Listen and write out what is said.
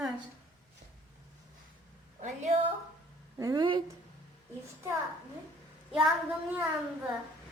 Alo. Evet. İşte yangın yandı.